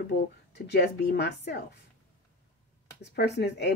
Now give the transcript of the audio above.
To just be myself. This person is able.